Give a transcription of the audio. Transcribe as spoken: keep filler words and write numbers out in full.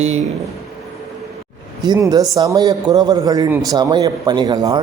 இந்த சமயக் குரவர்களின் சமயப் பணிகளால்.